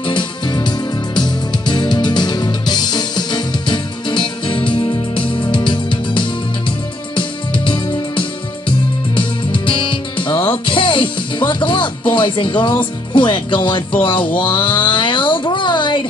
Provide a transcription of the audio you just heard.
Okay, buckle up, boys and girls. We're going for a wild ride.